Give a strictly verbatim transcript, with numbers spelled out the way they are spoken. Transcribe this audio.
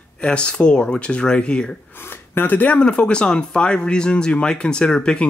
S four, which is right here. Now today I'm gonna focus on five reasons you might consider picking